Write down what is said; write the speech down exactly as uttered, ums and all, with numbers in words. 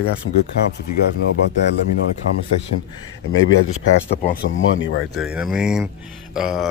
They got some good comps. If you guys know about that, let me know in the comment section. And maybe I just passed up on some money right there. You know what I mean? Uh,